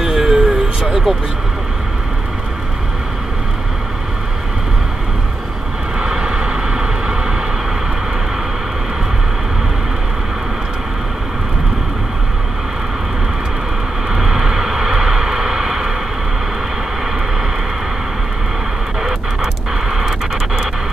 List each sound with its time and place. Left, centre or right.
0.0 s a sound: centre
5.9 s vehicle: right
14.1 s vehicle: centre
19.0 s radio: centre